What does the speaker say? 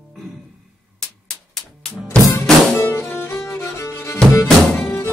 (no speech)